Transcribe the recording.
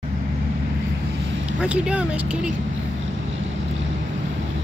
What you doing, Miss Kitty?